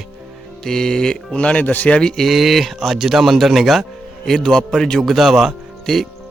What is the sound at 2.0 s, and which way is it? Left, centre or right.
Speech, centre.